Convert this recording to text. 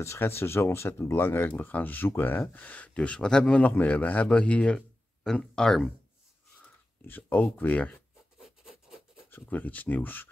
Het schetsen zo ontzettend belangrijk. We gaan zoeken. Hè? Dus wat hebben we nog meer? We hebben hier een arm. Die is ook weer iets nieuws.